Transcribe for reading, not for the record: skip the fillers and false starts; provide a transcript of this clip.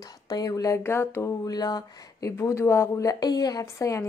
تحطيه ولا كاطو ولا les boudoirs ولا اي عفسه يعني.